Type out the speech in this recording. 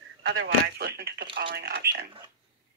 Otherwise, listen to the following options.